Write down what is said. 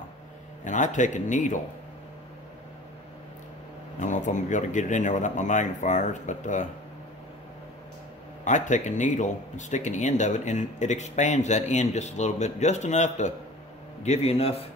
And I take a needle. I don't know if I'm gonna be able to get it in there without my magnifiers, but I take a needle and stick an end of it, and it expands that end just a little bit, just enough to give you enough.